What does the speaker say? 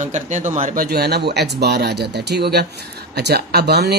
करते हैं तो हमारे पास जो है ना वो एक्स बार आ जाता है, ठीक हो गया। अच्छा, अब हमने